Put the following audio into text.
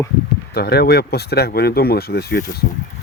Та гриву я постриг, бо не думали, що десь вичесав.